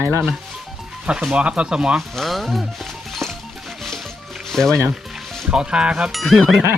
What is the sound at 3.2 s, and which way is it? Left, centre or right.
Music, centre.